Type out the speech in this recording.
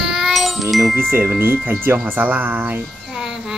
เมนูพิเศษวันนี้ไข่เจียวห่อสาหร่าย ใช่ค่ะ